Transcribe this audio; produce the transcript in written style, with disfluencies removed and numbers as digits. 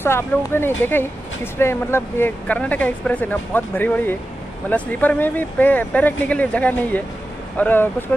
तो आप लोगों को नहीं देखा ही किस पे, मतलब ये कर्नाटका एक्सप्रेस है ना, बहुत भरी भरी है, मतलब स्लीपर में भी पैर रखने के लिए जगह नहीं है। और कुछ कुछ।